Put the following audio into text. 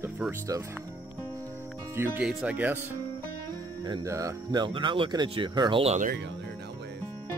The first of a few gates, I guess. And no, they're not looking at you. Here, hold on. There you go. There, now wave.